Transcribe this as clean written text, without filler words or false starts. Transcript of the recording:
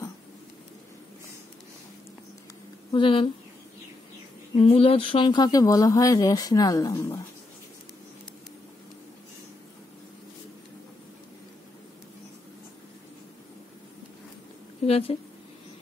বুঝা গেল? মূলদ সংখ্যাকে বলা হয় রেশনাল নাম্বার। ঠিক আছে।